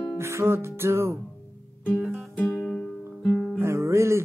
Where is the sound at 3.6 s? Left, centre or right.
Right.